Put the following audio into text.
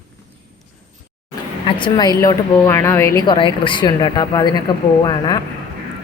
അച്ഛൻ വയലിലോട്ട് പോവുകയാണ്. വയലിൽ കുറേ കൃഷിയുണ്ട് കേട്ടോ. അപ്പോൾ അതിനൊക്കെ പോവുകയാണ്.